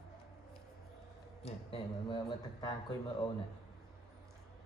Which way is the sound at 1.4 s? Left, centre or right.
Centre.